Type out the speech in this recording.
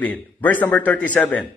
Verse number 37.